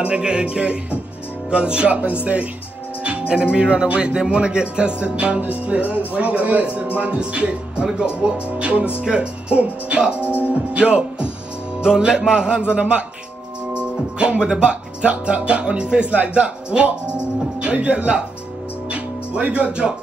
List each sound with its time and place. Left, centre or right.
0.2 s speech: right
18.9 s music: right